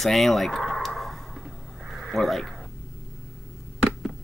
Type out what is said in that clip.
Saying? Like, or like.